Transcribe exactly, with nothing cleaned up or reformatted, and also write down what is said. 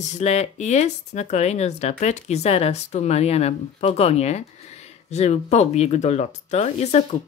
Źle jest na kolejne zdrapeczki. Zaraz tu Mariana pogonię, żeby pobiegł do Lotto i zakupił.